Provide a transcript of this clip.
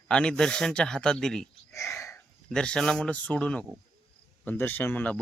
आणि दर्शनच्या हातात दिली. दर्शनला म्हणलं सोडू नको, पण दर्शन म्हणला.